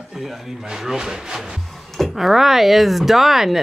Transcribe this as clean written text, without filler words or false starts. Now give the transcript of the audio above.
Yeah, I need my drill bit. All right, it's done.